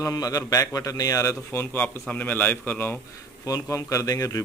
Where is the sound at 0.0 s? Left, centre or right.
Left.